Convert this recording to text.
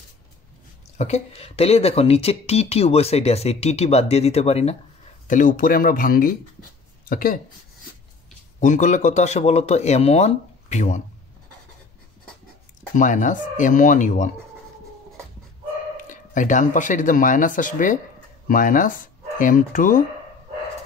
ওকে, তাহলে দেখো নিচে টি টি উভয় সাইডে আছে, এই টি টি বাদ দিয়ে দিতে পারি না? তাহলে উপরে আমরা ভাঙ্গি। ওকে, গুণ করলে কত আসে বলো তো? M1 V1 minus M1 U1, আর ডান পাশে এটাতে মাইনাস আসবে, minus M2।